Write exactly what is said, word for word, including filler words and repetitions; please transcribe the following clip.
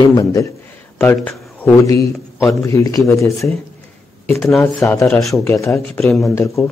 मंदिर, बट होली और भीड़ की वजह से इतना ज़्यादा रश हो गया था कि प्रेम मंदिर को।